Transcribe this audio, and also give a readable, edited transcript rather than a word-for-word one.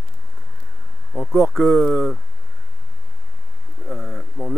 Encore que mon